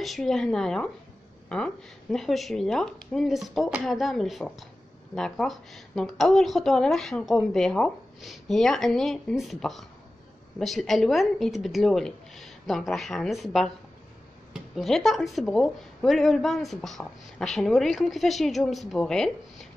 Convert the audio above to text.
شوية هنايا، نحو شوية ونلصقوا هذا من الفوق، d'accord. Donc أول خطوة اللي راح نقوم بها هي اني نصبغ باش الألوان يتبدلوا لي. Donc راح نصبغ الغطاء نصبغو والعلبه نصبغها. راح نوري لكم كيفاش يجوا مصبوغين.